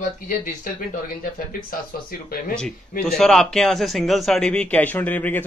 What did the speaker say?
बात की जाए digital print organza fabric 780 रुपए में जी। तो सर आपके यहाँ से सिंगल साड़ी भी cash on delivery के।